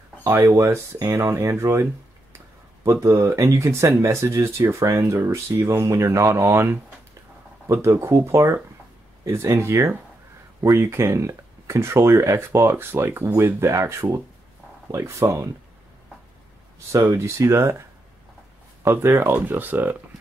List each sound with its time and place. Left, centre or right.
0.3 s speech: right
10.6 s speech: right
17.1 s speech: right
18.9 s speech: right